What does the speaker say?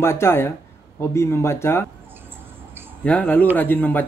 Membaca ya, hobi membaca ya, lalu rajin membaca.